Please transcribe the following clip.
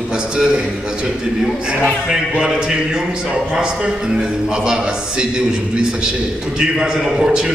Pasteur, le pasteur Tim Humes, And I thank Brother Tim Humes, our pastor, de m'avoir cédé aujourd'hui sa chaire. To give us an opportunity.